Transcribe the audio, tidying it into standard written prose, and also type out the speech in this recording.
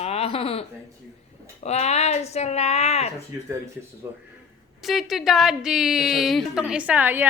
Thank you. Wow, it's a lot. That's how she gives daddy kisses. Look. Say to Daddy. Itong isa, yeah.